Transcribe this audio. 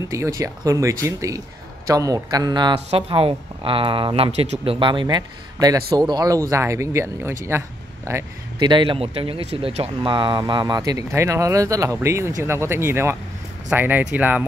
Tỷ anh chị ạ, hơn 19 tỷ cho một căn shop house nằm trên trục đường 30 m. Đây là số đó lâu dài vĩnh viễn anh chị nhá. Đấy, thì đây là một trong những cái sự lựa chọn mà Thiên Định thấy nó rất là hợp lý, anh chị chúng ta có thể nhìn thấy không ạ? Sải này thì là.